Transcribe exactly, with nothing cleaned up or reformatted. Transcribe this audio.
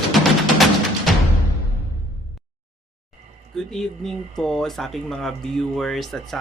Good evening po sa aking mga viewers at sa